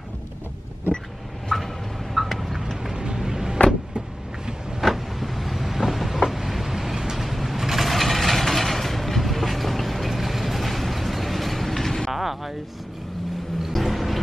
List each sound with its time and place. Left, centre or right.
1.5 s fowl: centre
2.1 s vehicle: centre
2.8 s music: centre
4.5 s vehicle: centre
4.8 s vehicle: centre
12.1 s a sound: centre
13.7 s music: centre